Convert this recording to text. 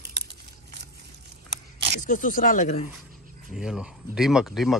इसको सुसरा लग रहा है। ये लो दीमक, दीमक।